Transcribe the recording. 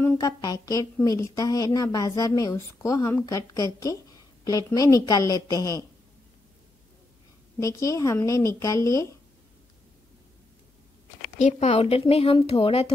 का पैकेट मिलता है ना बाजार में, उसको हम कट करके प्लेट में निकाल लेते हैं। देखिए हमने निकाल लिए। ये पाउडर में हम थोड़ा।